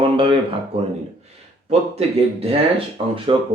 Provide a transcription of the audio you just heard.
সমানভাবে ভাগ করে নিল। প্রত্যেকে ড্যাশ অংশ।